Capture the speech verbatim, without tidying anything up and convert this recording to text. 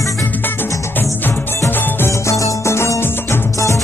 (no speech)